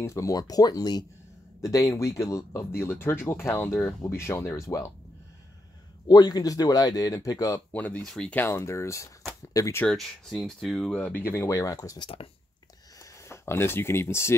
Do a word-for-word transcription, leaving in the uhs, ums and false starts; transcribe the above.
But more importantly, the day and week of the liturgical calendar will be shown there as well. Or you can just do what I did and pick up one of these free calendars every church seems to uh, be giving away around Christmas time. On this, you can even see.